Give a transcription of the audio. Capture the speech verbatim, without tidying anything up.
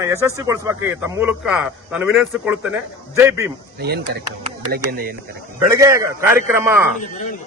ಯಶಸ್ವಿಗೊಳಿಸಬೇಕು ತಮ್ಮ ಮೂಲಕ ನಾನು ವಿನಂತಿಸಿಕೊಳ್ಳುತ್ತೇನೆ. ಜೈ ಭೀಮ್. ಏನ್ ಕಾರ್ಯಕ್ರಮ? ಬೆಳಗ್ಗೆಯಿಂದ ಏನು ಕಾರ್ಯಕ್ರಮ? ಬೆಳಗ್ಗೆ ಕಾರ್ಯಕ್ರಮ.